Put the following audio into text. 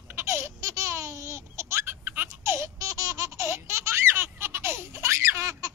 (no speech)